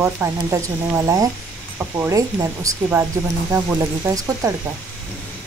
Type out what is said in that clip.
और final touch होने वाला है पकौड़े। Then उसके बाद जो बनेगा वो लगेगा इसको तड़का।